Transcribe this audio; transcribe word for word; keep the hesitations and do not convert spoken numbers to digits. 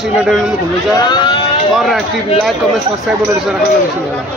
Entertainment पनि खुल्दैछ। कर्ना TV like, comment, subscribe गर्नु राख्न नबिर्सिनु होला।